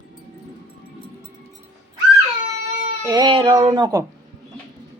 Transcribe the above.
ए, रडू नको.